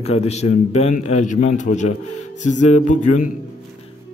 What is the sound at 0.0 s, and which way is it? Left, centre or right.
A man's voice, left.